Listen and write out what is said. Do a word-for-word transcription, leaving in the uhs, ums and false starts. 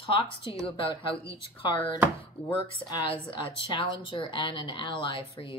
Talks to you about how each card works as a challenger and an ally for you.